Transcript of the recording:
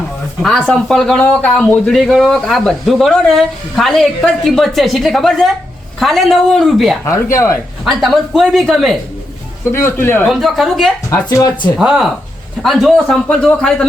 આ સંપલ ગણો કે આ મોજડી ગણો કે આ બધું ગણો ને, ખાલી એક જ કિંમત છે. એટલે ખબર છે? ખાલી 99 રૂપિયા. સારું કહેવાય. અને તમને કોઈ બી ગમે. કોઈ બી વસ્તુ લેવાય. સમજો ખરું કે? સાચી વાત છે. હા, અને જો સંપલ જો ખાલી તમે.